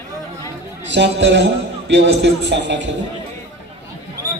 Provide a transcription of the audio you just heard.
शांत राहा, व्यवस्थित सामना खेळा.